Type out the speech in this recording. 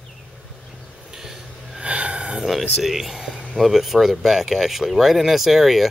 Let me see. A little bit further back, actually. Right in this area.